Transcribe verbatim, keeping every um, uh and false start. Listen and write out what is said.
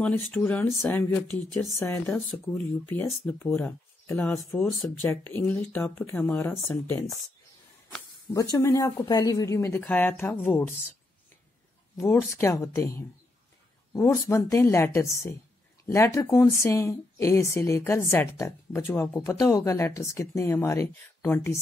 Morning students, I am your teacher Saida, school U P S Napura, class four, subject English, topic हमारा sentence. बच्चों, मैंने आपको पहली video में दिखाया था वर्ड्स। वर्ड्स क्या होते हैं? वर्ड्स बनते हैं लेटर्स से। लेटर कौन से हैं? ए से लेकर जेड तक। बच्चों, आपको पता होगा लेटर्स कितने हैं हमारे, ट्वेंटी।